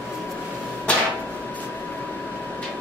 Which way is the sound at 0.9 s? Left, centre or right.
Centre.